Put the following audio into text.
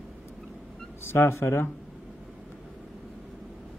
سافر.